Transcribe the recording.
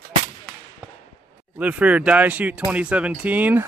Live Free or Die Shoot 2017.